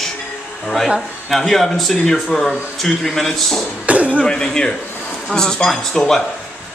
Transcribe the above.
All right. Okay. Now here I've been sitting here for 2-3 minutes. Didn't do anything here. This is fine, still wet.